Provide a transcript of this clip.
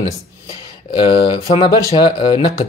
تونس. فما برشا نقد.